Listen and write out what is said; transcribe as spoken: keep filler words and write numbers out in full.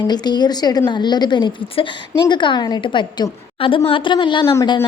തീർച്ചയായിട്ടും നല്ലൊരു ബെനിഫിറ്റ്സ് നിങ്ങൾക്ക് കാണാനായിട്ട് പറ്റും. അത് മാത്രമല്ല, നമ്മുടെ.